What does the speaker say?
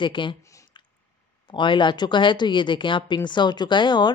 देखें ऑयल आ चुका है, तो ये देखें आप पिंक सा हो चुका है और।